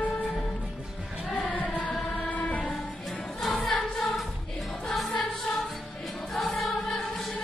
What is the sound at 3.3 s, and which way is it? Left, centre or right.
Choir, centre.